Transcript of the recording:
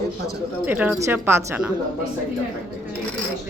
এটা হচ্ছে 5 আনা।